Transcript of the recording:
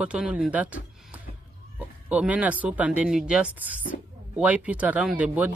Cotton wool in that omena soup, and then you just wipe it around the body.